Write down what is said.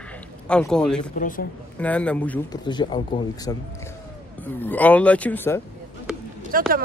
Alkoholik. Prosím? Ne, nemůžu, protože alkoholik jsem. Ale léčím se. Co to?